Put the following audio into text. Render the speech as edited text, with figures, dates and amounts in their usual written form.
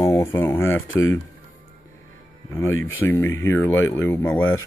All if I don't have to. I know you've seen me here lately with my last